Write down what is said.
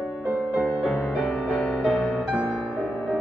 (no speech)